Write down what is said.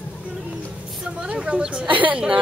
Some other relative. No.